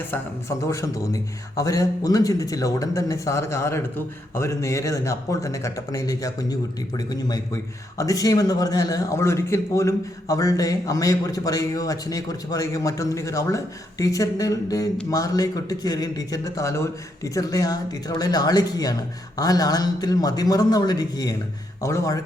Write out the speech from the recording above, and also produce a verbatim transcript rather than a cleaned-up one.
സന്തോഷം തോന്നി. അവർ ഒന്നും ചിന്തിച്ചില്ല. ഉടൻ തന്നെ സാറ് കാറെടുത്തു. അവർ നേരെ തന്നെ അപ്പോൾ തന്നെ കട്ടപ്പനയിലേക്ക് ആ കുഞ്ഞു കുട്ടി പൊടിക്കുഞ്ഞുമായി പോയി. അതിശയമെന്ന് പറഞ്ഞാൽ അവൾ ഒരിക്കൽ പോലും അവളുടെ അമ്മയെക്കുറിച്ച് പറയുകയോ അച്ഛനെക്കുറിച്ച് പറയുകയോ മറ്റൊന്നിനെ അവൾ ടീച്ചറിന്റെ മാറിലേക്ക് ഒട്ടിച്ചേരുകയും ടീച്ചറിന്റെ താലോ ടീച്ചറുടെ ആ ടീച്ചർ അവളെ ലാളിക്കുകയാണ്. ആ ലാളനത്തിൽ മതിമറന്ന് അവളിരിക്കുകയാണ്. അവൾ വഴ.